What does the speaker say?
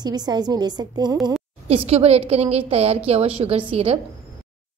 भी साइज़ में ले सकते हैं। इसके ऊपर ऐड करेंगे तैयार किया हुआ शुगर सिरप।